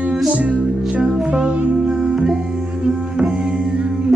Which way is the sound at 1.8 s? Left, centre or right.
Centre.